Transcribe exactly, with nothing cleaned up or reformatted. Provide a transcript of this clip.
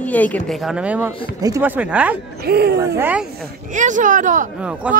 यही के देखाउन म। यति बस है। यसो।